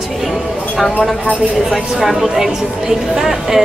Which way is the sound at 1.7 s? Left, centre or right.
Centre.